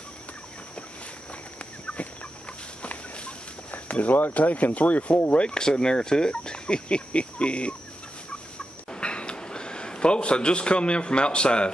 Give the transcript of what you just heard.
It's like taking 3 or 4 rakes in there to it. Folks, I just come in from outside.